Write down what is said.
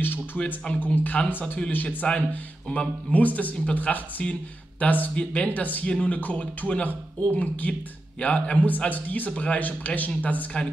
Die Struktur jetzt angucken, kann es natürlich jetzt sein und man muss das in Betracht ziehen, dass wir, wenn das hier nur eine Korrektur nach oben gibt, ja, er muss also diese Bereiche brechen, dass es keine